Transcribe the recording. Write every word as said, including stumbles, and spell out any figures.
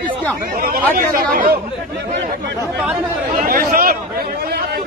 क्या?